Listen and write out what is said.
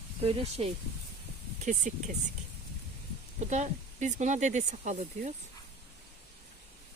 Böyle şey kesik kesik. Bu da biz buna dede sakalı diyoruz.